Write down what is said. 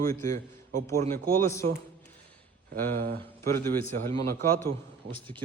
Опорне колесо, передивитися гальмонакату. Ось такі.